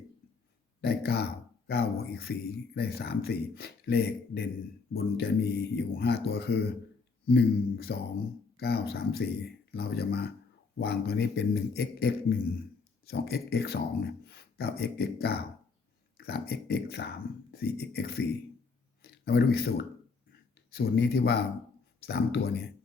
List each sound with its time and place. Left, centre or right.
0.8 s a man's voice: left